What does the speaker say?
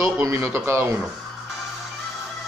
Un minuto cada uno.